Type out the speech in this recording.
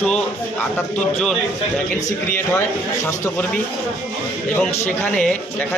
278 জন vacancy create হয় স্বাস্থ্যকর্মী, এবং সেখানে দেখা